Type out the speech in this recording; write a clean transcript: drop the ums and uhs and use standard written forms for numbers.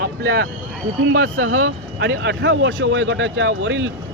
आपल्या कुटुंबासह आणि 18 वर्ष वयोगटाच्या वरील.